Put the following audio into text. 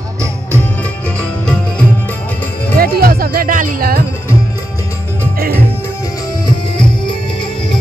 बेटियो सब छै डाली लग।